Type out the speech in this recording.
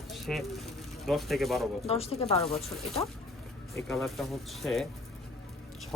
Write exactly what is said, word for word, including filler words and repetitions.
হচ্ছে দশ থেকে বারো বছর। দশ থেকে বারো বছর। এটা? এই কালারটা হচ্ছে।